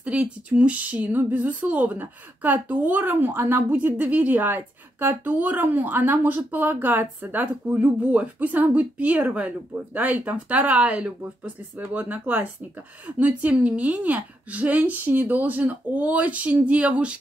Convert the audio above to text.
Встретить мужчину, безусловно, которому она будет доверять, которому она может полагаться, да, такую любовь. Пусть она будет первая любовь, да, или там вторая любовь после своего одноклассника. Но, тем не менее, женщине должен очень девушке